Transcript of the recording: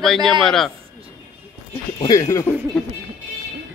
पाएंगे हमारा।